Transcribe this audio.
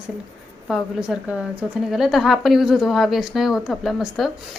असेल, पाव किलोसारखा चोथा निघाला. तर हा पण यूज होतो, हा वेस्ट नाही होत आपला मस्त.